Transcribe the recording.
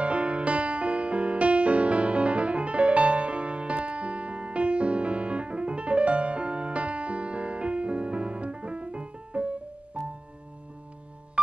(no speech)